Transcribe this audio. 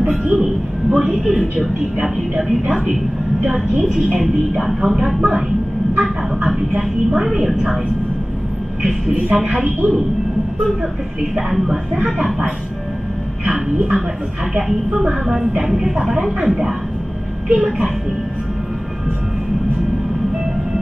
Terkini boleh dirujuk di www.ktmb.com.my atau aplikasi MyRealTime. Kesulitan hari ini untuk keselesaan masa hadapan. Kami amat menghargai pemahaman dan kesabaran anda. Terima kasih.